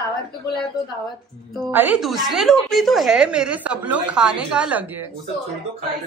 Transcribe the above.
दावत पे बुलाया तो दावत तो। अरे दूसरे लोग भी तो है मेरे, सब लोग खाने का लगे। वो सब छोड़ दो, खाने।